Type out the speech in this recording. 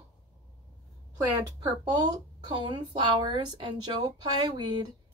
Plant purple cone flowers and Joe Pye weed